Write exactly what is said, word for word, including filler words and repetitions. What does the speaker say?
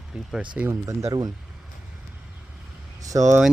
Reapers, ayun, bandarun. So,